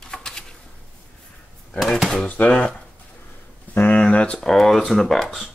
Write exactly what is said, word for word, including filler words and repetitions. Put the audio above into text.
Okay, close that. And that's all that's in the box.